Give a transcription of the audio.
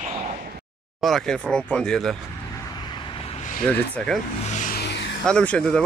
راه كاين في ال rond-point ديال جهة السكن. أنا نمشي عنده دابا.